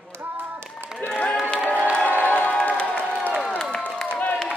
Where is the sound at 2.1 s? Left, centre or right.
Right.